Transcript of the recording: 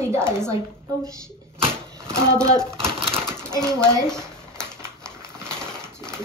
Does. Like, oh shit. But anyways.